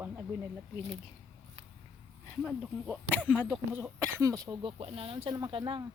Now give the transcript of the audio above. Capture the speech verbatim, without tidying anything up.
Agoy nila pinig. Madok mo ko, madok mo mosugok ko na unsa naman kanang.